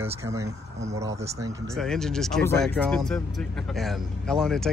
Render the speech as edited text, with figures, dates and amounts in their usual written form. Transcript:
Coming on what all this thing can do. So the engine just kicked back on. And how long did it take?